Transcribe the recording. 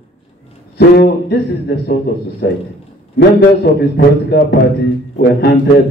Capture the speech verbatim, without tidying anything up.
So this is the sort of society. Members of his political party were hunted.